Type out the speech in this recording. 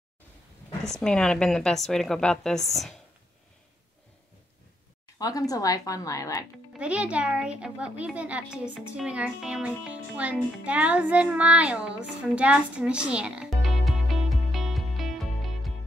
This may not have been the best way to go about this. Welcome to Life on Lilac. A video diary of what we've been up to since moving our family 1,000 miles from Dallas to Michiana.